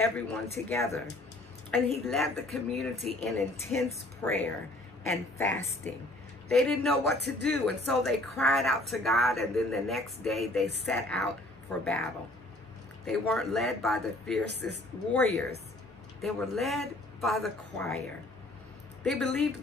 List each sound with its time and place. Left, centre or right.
0.0 s speech: centre
2.0 s speech: centre
7.1 s speech: right
7.6 s speech: centre
14.4 s speech: right
16.2 s speech: centre